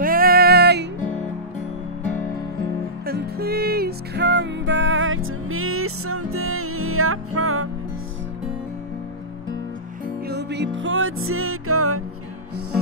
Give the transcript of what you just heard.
Away. And please come back to me someday, I promise. You'll be put to good use.